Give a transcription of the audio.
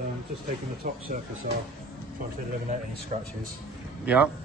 Just taking the top surface off, trying to eliminate any scratches. Yeah.